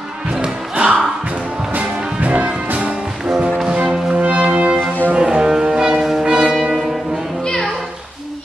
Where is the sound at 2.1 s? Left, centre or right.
Right.